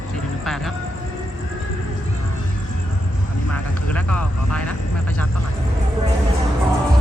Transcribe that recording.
4118 ครับ อันนี้มากลางคืนแล้วก็ขออภัยนะ ไม่ค่อยชัดเท่าไหร่